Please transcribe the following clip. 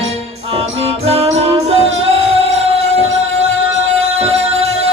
আমি ক্লান্ত।